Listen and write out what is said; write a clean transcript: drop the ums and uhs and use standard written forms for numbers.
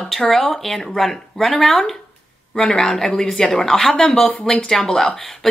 Turo and Runaround, I believe is the other one. I'll have them both linked down below. But